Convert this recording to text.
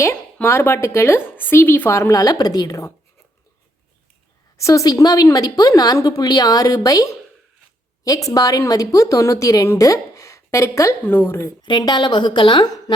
மாறுபாட்டுக்கெழு CV ஃபார்முலாவில் பிரதியிடுறோம். So சிக்மாவின் மதிப்பு 4.6 by X பாரின் மதிப்பு 92 பெருக்கல் 100. ரெண்டால் வகுக்கலாம்.